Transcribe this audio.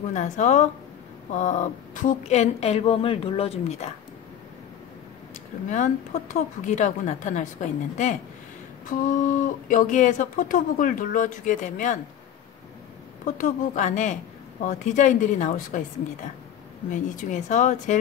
그리고 나서 Book and Album을 눌러줍니다. 그러면 photobook이라고 나타날 수가 있는데 여기에서 photobook을 눌러주게 되면 photobook 안에 디자인들이 나올 수가 있습니다. 그러면 이 중에서 제일